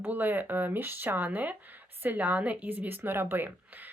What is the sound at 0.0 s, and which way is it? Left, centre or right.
Speech, right.